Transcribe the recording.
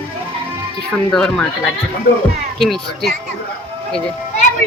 কি সুন্দর মাকে লাগছে, কি মিষ্টি। এই যে।